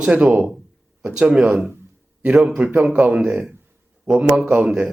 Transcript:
모세도 어쩌면 이런 불평 가운데, 원망 가운데.